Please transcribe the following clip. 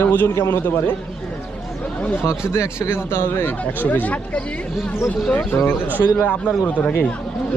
ওজন কেমন হতে পারে? সবসাথে 100 কেজি তো হবে। 100 কেজি। তো শহীদুল ভাই, আপনার গরু তো নাকি?